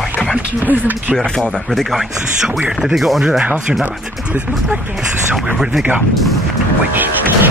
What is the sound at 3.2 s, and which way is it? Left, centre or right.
Speech, centre.